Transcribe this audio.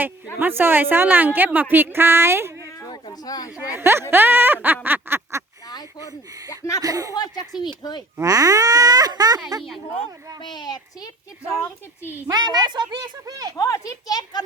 มาซอยสาวหลังเก็บหมักพริกขาย ช่วยกันสร้างช่วยกันเฮ็ดช่วยกันทำ หลายคนจะนับเป็นผู้เฮ้ยจักชีวิตเฮ้ย ว้า 4 6 8 10 12 14 มามาโซพี่โซพี่ โอ้17ก็